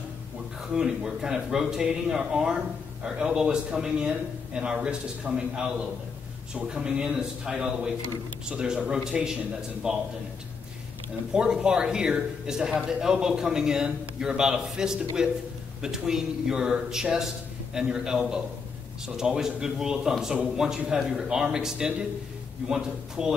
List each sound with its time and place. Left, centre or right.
0.7 s speech: centre
11.3 s speech: centre